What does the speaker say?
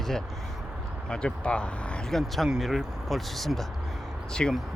이제 아주 빨간 장미를 볼 수 있습니다. 지금.